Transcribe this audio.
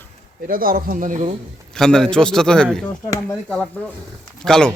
এটা তো আরো খানদানি গরু। খানদানি, চোষটা তো হেভি। চোষটা খানদানি, কালারটা কালো।